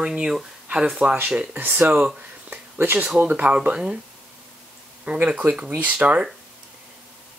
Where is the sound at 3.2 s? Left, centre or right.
Right.